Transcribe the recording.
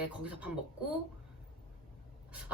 거기서 밥 먹고.